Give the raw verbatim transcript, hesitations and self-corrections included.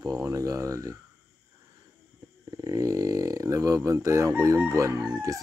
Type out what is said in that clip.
Po ako nag-aaral eh. Eh, nababantayan ko yung buwan kasi.